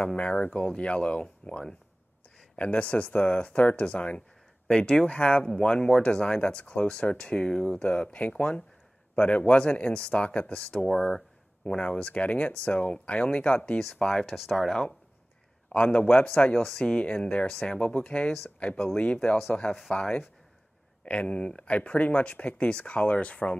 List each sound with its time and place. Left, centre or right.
0.0 s speech: left
4.6 s speech: centre
11.6 s speech: left
13.9 s speech: centre
14.2 s speech: centre
14.7 s speech: centre
15.7 s speech: left
16.5 s speech: centre
17.0 s speech: left
21.0 s speech: left